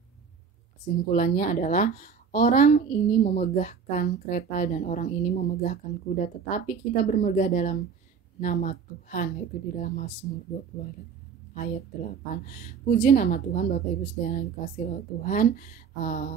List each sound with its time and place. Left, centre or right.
1.1 s a woman's voice: left